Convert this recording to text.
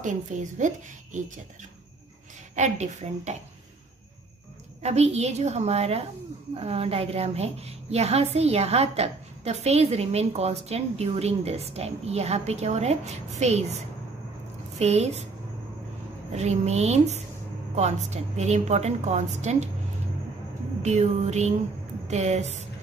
In phase with each other at different time. अभी ये जो हमारा डायग्राम है, यहाँ से यहाँ तक the phase remain constant during this time. यहाँ पे क्या हो रहा है? Phase remains constant, very important, constant during this.